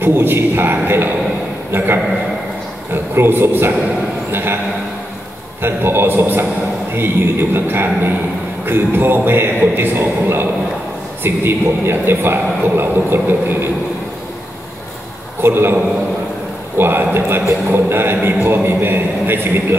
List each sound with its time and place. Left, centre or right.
0.0 s a man's voice: right
2.9 s a man's voice: right
5.6 s a man's voice: right
15.4 s a man's voice: right